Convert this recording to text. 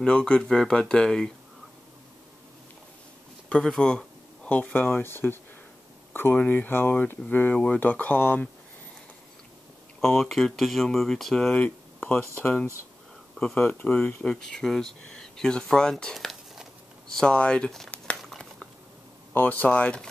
No Good Very Bad Day. Perfect for whole family, says Courtney Howard, VeryAware.com. Unlock your digital movie today, plus tons perfect extras. Here's the front, side, all side.